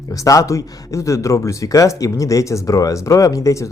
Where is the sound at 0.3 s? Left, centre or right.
Left.